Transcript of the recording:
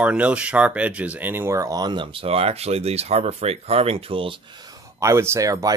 Are no sharp edges anywhere on them. So actually these Harbor Freight carving tools, I would say, are by